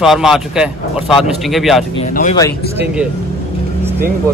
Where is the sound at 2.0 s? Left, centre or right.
Centre.